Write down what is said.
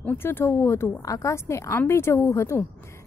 ઊંચું થવું હતું, આકાશને આંબી જવું હતું.